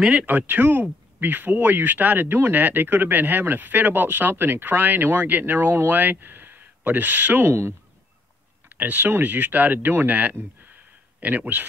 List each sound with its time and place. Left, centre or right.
0.0 s speech: centre
0.3 s speech: right
7.4 s speech: right
8.6 s speech: right
10.7 s a sound: right